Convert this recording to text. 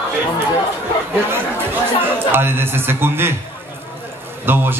Ajde 10 sekundi. Dovođenje.